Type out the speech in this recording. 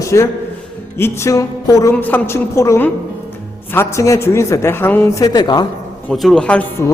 2층 포룸, 3층 포룸, 4층의 주인세대 한 세대가 거주를 할 수